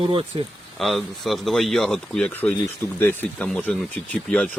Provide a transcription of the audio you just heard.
Році. А Саш, давай ягодку, якщо или штук 10, там може, ну чи 5, щоб.